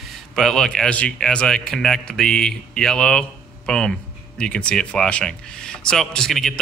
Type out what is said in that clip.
But look, as I connect the yellow, boom, you can see it flashing. So just gonna get